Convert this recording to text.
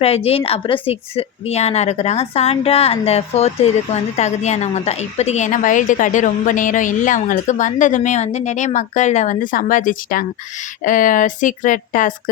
பிரஜின், அப்புறம் 6 வியானா இருக்கிறாங்க. சாண்ட்ரா அந்த ஃபோர்த்து இதுக்கு வந்து தகுதியானவங்க தான் இப்போதைக்கு. ஏன்னா வைல்டு கார்டு ரொம்ப நேரம் இல்லை அவங்களுக்கு. வந்ததுமே வந்து நிறைய மக்களை வந்து சம்பாதிச்சிட்டாங்க. Secret task.